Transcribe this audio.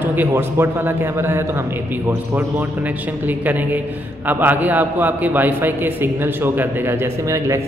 क्योंकि हॉटस्पॉट वाला कैमरा है तो हम AP hotspot mode connection click करेंगे। अब आगे आपको आपके वाईफाई के सिग्नल शो कर देगा। जैसे मेरा गैलेक्सी